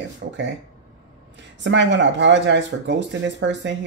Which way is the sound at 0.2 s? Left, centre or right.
Right.